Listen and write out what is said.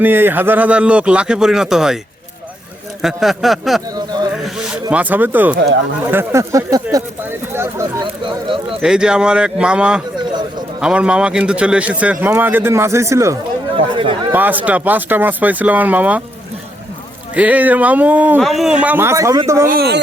এই হাজার হাজার লোক লাখে পরিণত হয়। মাছ হবে তো? এই যে আমার এক মামা, আমার মামা কিন্তু চলে এসেছে। মামা আগের দিন মাছ হয়েছিল? পাঁচটা মাছ পাইছিল আমার মামা। এই যে মামু, মাছ হবে তো মামু?